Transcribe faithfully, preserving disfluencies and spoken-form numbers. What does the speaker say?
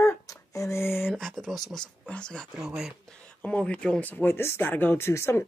And then I have to throw some more stuff. What else I got to throw away? I'm over here throwing stuff away. This has gotta go too. Some.